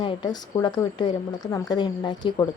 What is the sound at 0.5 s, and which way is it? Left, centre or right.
Speech, centre.